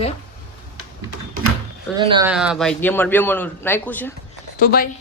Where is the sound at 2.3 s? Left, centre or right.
Centre.